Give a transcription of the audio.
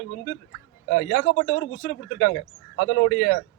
வந்து ஏகப்பட்டவர் உசுரை கொடுத்துருக்காங்க. அதனுடைய